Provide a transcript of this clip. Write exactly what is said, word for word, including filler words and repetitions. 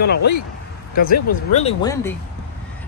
Gonna leak because it was really windy.